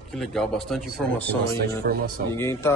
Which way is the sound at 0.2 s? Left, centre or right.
Centre.